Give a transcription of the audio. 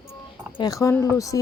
এখন লুচি।